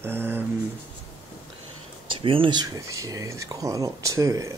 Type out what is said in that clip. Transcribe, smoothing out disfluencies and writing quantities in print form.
To be honest with you, there's quite a lot to it.